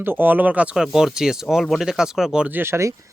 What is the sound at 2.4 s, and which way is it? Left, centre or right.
Speech, right.